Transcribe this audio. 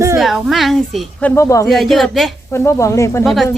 เสื้อออกมาจังซี่ เพิ่นบ่บอก เสื้อยืดเด้ เพิ่นบ่บอกเลขเพิ่นให้เบิ่ง